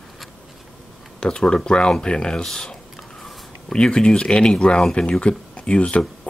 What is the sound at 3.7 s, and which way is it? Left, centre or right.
Speech, centre.